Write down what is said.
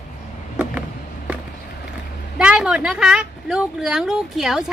ได้หมดนะคะ ลูกเหลืองลูกเขียว